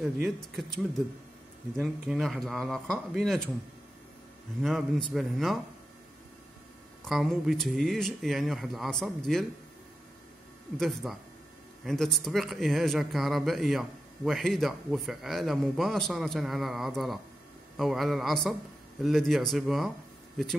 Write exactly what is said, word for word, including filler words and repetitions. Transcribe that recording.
اليد كتمدد. إذا كاينه واحد العلاقة بيناتهم. هنا بالنسبة لهنا قاموا بتهييج يعني واحد العصب ديال ضفدع. عند تطبيق إهاجة كهربائية وحيدة وفعالة مباشرة على العضلة أو على العصب الذي يعصبها، يتم.